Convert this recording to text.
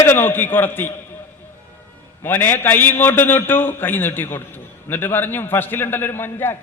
നോക്കി കുറത്തി, മോനെ കൈ ഇങ്ങോട്ട് നീട്ടു, കൈ നീട്ടി കൊടുത്തു. എന്നിട്ട് പറഞ്ഞു, ഫസ്റ്റിലുണ്ടല്ലോ ഒരു മൊഞ്ച.